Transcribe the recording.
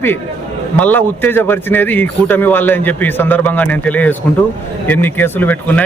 మళ్ళా ఉత్తేజపరిచినది ఈ కూటమి వాళ్ళే అని చెప్పి ఈ సందర్భంగా నేను తెలియజేసుకుంటూ, ఎన్ని కేసులు పెట్టుకున్నా.